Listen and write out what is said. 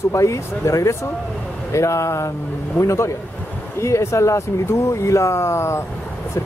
Su país de regreso eran muy notorias. Y esa es la similitud y la